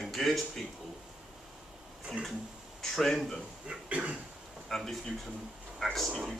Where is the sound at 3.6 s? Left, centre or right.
Right.